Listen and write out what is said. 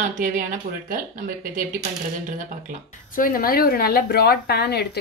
தேவையான பொருட்கள். நம்ம இப்போ இதை எப்படி பண்ணுறதுன்றதை பார்க்கலாம். ஸோ இந்த மாதிரி ஒரு நல்ல ப்ராட் பேன் எடுத்து.